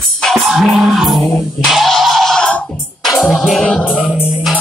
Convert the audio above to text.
Yeah, yeah, yeah. Yeah, yeah.